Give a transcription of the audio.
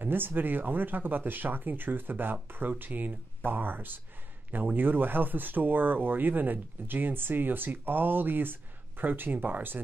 In this video, I want to talk about the shocking truth about protein bars. Now, when you go to a health food store or even a GNC, you'll see all these protein bars.